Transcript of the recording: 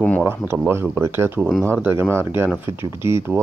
ورحمة الله وبركاته. النهاردة يا جماعة رجعنا في فيديو جديد.